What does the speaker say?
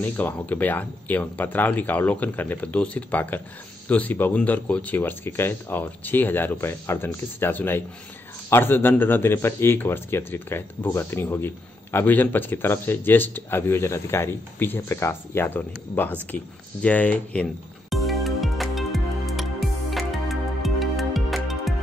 ने गवाहों के बयान एवं पत्रावली का अवलोकन करने पर दोषित पाकर दोषी बबुंदर को 6 वर्ष की कैद और 6,000 रुपये अर्थदंड की सजा सुनाई। अर्थदंड न देने पर 1 वर्ष की अतिरिक्त कैद भुगतनी होगी। अभियोजन पक्ष की तरफ से ज्येष्ठ अभियोजन अधिकारी विजय प्रकाश यादव ने बहस की। जय हिंद।